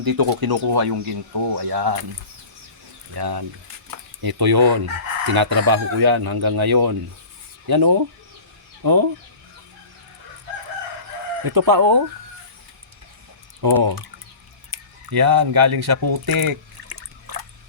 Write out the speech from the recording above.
Dito ko kinukuha yung ginto. Ayan. Ayan. Ito yon. Tinatrabaho ko yan hanggang ngayon. Yan oh. Oh. Ito pa oh. Oh. Yan, galing sa putik.